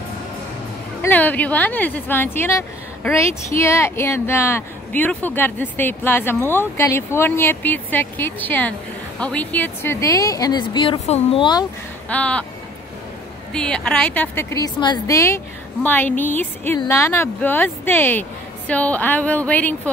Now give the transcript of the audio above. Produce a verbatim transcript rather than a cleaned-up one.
Hello everyone, this is Valentina right here in the beautiful Garden State Plaza Mall, California Pizza Kitchen. Are we here today in this beautiful mall? Uh, the right after Christmas Day, my niece Ilana birthday. So I will waiting for.